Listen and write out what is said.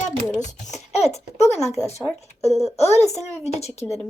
Yapmıyoruz. Evet, bugün arkadaşlar öylesine bir video çekeyim dedim.